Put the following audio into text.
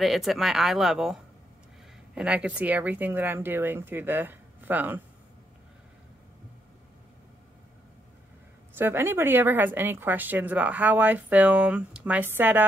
It's at my eye level, and I could see everything that I'm doing through the phone. So if anybody ever has any questions about how I film, my setup,